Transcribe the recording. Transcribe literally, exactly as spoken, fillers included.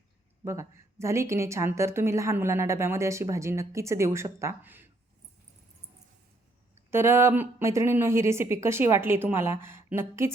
बघा, झाली की नाही छान? तर तुम्ही लहान मुलांना डब्यामध्ये अशी भाजी नक्कीच देऊ शकता. तर मैत्रिणींनो, ही रेसिपी कशी वाटली तुम्हाला नक्कीच.